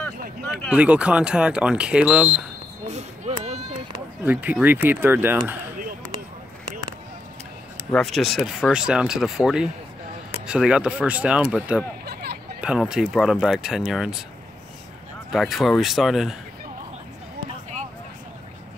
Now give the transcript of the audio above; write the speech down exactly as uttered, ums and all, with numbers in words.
Legal contact on Caleb. Repeat, repeat third down. Ref just said first down to the forty. So they got the first down, but the penalty brought them back ten yards. Back to where we started.